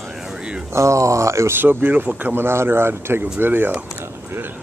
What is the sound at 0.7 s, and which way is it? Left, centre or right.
Speech, right.